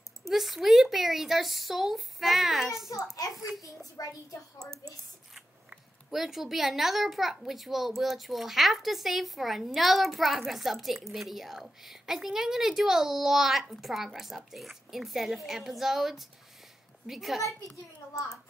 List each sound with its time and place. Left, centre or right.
0.3 s a child's voice: centre
2.9 s a child's voice: left
3.6 s a child's voice: left
6.0 s a child's voice: centre